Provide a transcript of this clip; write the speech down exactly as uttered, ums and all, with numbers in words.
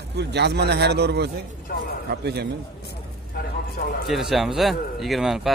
Pul jazmana xaridor bo'lsa, gaplashamiz. Kelishamiz, a? yigirma.